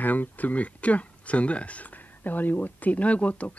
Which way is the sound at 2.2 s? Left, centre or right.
Left.